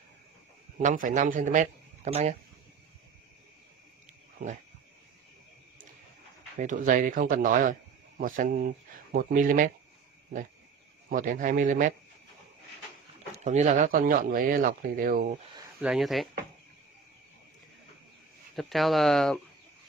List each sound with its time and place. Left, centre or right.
0.8 s speech: right
6.6 s speech: right
11.1 s speech: right
13.4 s speech: right
15.5 s speech: centre
18.6 s speech: centre